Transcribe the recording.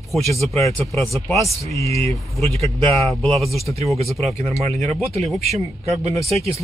Хочет заправиться про запас, и вроде когда была воздушная тревога, заправки нормально не работали. В общем, как бы на всякий случай.